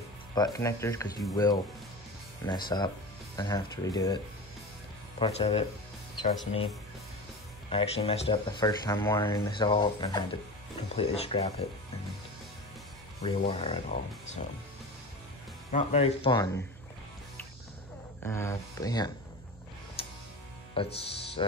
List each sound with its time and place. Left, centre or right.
0.3 s speech: centre
5.2 s speech: centre
7.7 s speech: left
13.2 s speech: centre
15.7 s speech: left
18.2 s speech: centre
20.0 s music: centre
20.7 s speech: centre